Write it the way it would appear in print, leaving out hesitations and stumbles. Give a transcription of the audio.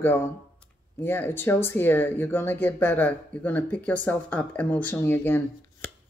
Go. Yeah, it shows here you're going to get better. You're going to pick yourself up emotionally again.